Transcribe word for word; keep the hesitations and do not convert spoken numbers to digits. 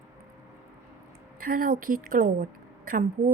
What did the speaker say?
ถ้าเราคิดโกรธ คำพูด